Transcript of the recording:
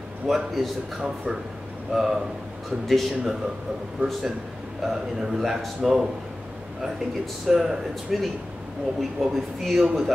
What is the comfort condition of a person in a relaxed mode? I think it's really what we feel with